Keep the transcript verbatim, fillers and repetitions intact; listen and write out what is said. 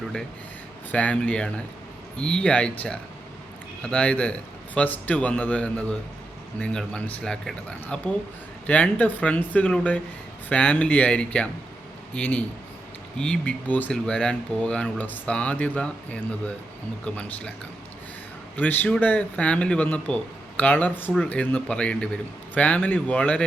ഫാമിലിയാണ് ഈ ആഴ്ച, അതായത് ഫസ്റ്റ് വന്നത് എന്നത് നിങ്ങൾ മനസ്സിലാക്കേണ്ടതാണ്. അപ്പോൾ രണ്ട് ഫ്രണ്ട്സുകളുടെ ഫാമിലി ആയിരിക്കാം ഇനി ഈ ബിഗ് ബോസിൽ വരാൻ പോകാനുള്ള സാധ്യത എന്നത് നമുക്ക് മനസ്സിലാക്കാം. ഋഷിയുടെ ഫാമിലി വന്നപ്പോൾ കളർഫുൾ എന്ന് പറയേണ്ടി വരും. ഫാമിലി വളരെ.